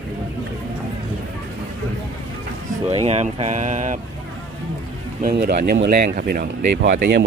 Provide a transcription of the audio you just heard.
สวยงามครับ เมืองอุดรยังมือแรงครับพี่น้องได้พอแต่ยัง